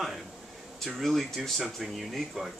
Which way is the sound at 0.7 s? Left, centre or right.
Centre.